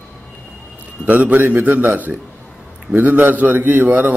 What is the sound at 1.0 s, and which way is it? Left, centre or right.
A man's voice, right.